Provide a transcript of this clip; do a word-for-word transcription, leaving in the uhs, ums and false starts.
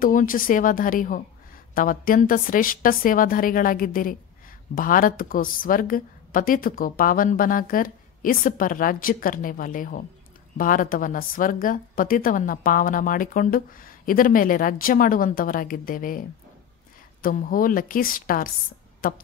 ಊಂಚ ಸೇವಾಧಾರಿ ಹೋ. ತಾವು ಅತ್ಯಂತ ಶ್ರೇಷ್ಠ ಸೇವಾಧಾರಿಗಳಾಗಿದ್ದೀರಿ. ಭಾರತ್ ಕೋ ಸ್ವರ್ಗ, ಪತಿತ್ ಕೋ ಪಾವನ್ ಬನಾಕರ್ is per ರಾಜ್ಯ ಕರ್ನೆ ವಾಲೆ ಹೋ. ಭಾರತವನ್ನು ಸ್ವರ್ಗ, ಪತಿತವನ್ನು ಪಾವನ ಮಾಡಿಕೊಂಡು ಇದರ ಮೇಲೆ ರಾಜ್ಯ ಮಾಡುವಂಥವರಾಗಿದ್ದೇವೆ. ತುಮ್ ಹೋ ಲಕ್ಕಿ ಸ್ಟಾರ್ಸ್. ತಪ್ಪು.